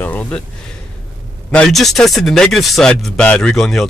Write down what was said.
A little bit. Now you just tested the negative side of the battery going the